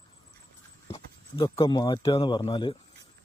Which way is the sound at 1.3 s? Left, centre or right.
Centre.